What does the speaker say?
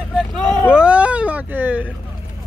Oi, vaqueiro.